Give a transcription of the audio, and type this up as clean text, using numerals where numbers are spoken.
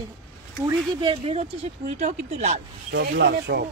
কুড়ি যে বের হচ্ছে সেই কুড়িটাও কিন্তু লাল, সব লাল, সব।